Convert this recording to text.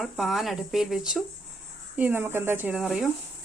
Pan അടുപ്പയിൽ വെച്ചു. ഇനി നമുക്ക് എന്താ ചെയ്യണമെന്നറിയോ?